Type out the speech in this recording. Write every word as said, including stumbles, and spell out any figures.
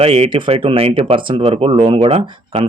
Eighty five to ninety percent వరకు loan కూడా.